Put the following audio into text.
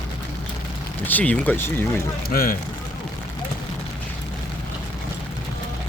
12분까지 12분이죠. 네.